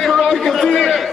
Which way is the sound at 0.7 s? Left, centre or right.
Centre.